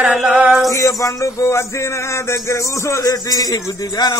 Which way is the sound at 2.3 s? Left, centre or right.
Left.